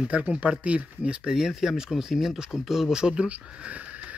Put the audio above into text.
Intentar compartir mi experiencia, mis conocimientos con todos vosotros.